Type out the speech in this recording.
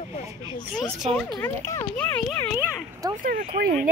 Because his phone can get. Go. Yeah. Don't start recording.